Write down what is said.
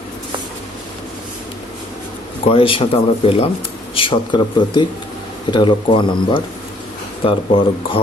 গয়ের সাথে আমরা পেলাম শতকরা প্রতীক, এটা হলো ক নাম্বার। তারপর ঘ।